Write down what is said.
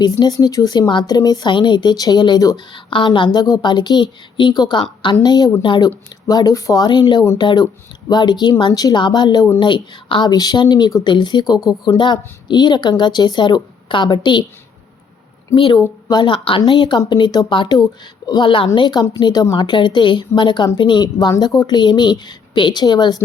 బిజినెస్ని చూసి మాత్రమే సైన్ అయితే చేయలేదు. ఆ నందగోపాల్కి ఇంకొక అన్నయ్య ఉన్నాడు. వాడు ఫారెన్లో ఉంటాడు. వాడికి మంచి లాభాల్లో ఉన్నాయి. ఆ విషయాన్ని మీకు తెలిసికోకుండా ఈ రకంగా చేశారు. కాబట్టి మీరు వాళ్ళ అన్నయ్య కంపెనీతో పాటు వాళ్ళ అన్నయ్య కంపెనీతో మాట్లాడితే మన కంపెనీ 100 కోట్లు ఏమీ పే చేయవలసిన.